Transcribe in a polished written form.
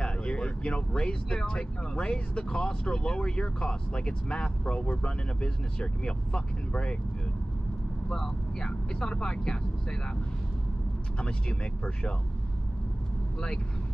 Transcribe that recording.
Yeah, you know, raise the cost or lower your cost. Like it's math, bro. We're running a business here. Give me a fucking break, dude. Well, yeah, it's not a podcast. We'll say that much. How much do you make per show? Like